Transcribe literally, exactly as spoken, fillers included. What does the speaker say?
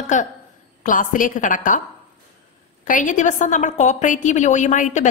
നമുക്ക് ക്ലാസ്സിലേക്ക് കടക്കാം. കഴിഞ്ഞ ദിവസം നമ്മൾ കോപ്പറേറ്റീവ് ലോയുമായിട്ട്.